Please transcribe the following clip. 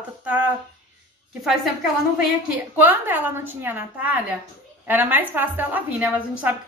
Tá... Que faz tempo que ela não vem aqui. Quando ela não tinha a Natália, era mais fácil dela vir, né? Mas a gente sabe que